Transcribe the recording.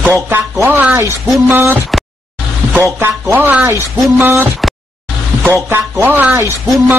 Coca-Cola espuma, Coca-Cola espuma, Coca-Cola espuma.